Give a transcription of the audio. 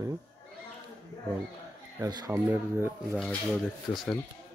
এবং এর সামনের যে জায়গাগুলো দেখতেছেন।